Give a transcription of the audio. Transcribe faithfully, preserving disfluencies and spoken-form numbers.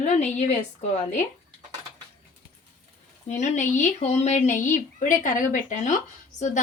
నెయ్యి వేసుకోవాలి. నేను నెయ్యి హోమ్ మేడ్ నెయ్యి ఇప్పుడే కరగబెట్టాను. సో.